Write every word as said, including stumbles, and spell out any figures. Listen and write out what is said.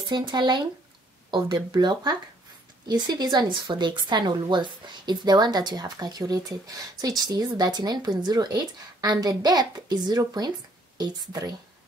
Center line of the blockwork. You see, this one is for the external walls. It's the one that you have calculated. So it is thirty-nine point zero eight and the depth is zero point eight three.